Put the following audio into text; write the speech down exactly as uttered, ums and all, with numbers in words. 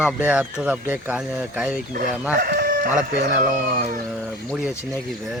அப்படியே அறுத்தது அப்படியே காய காய வைக்க முடியாமல் மழை பெய்யனாலும் மூடி வச்சுனே இருக்குது.